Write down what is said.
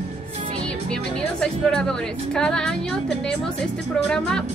Sí, bienvenidos a Exploradores. Cada año tenemos este programa.